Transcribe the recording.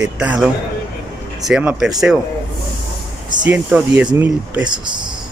Se llama Perseo. 110,000 pesos.